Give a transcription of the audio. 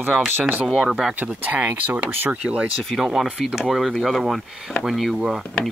Valve sends the water back to the tank, so it recirculates. If you don't want to feed the boiler, the other one, when you